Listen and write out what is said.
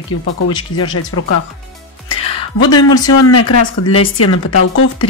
Такие упаковочки держать в руках. Водоэмульсионная краска для стен и потолков.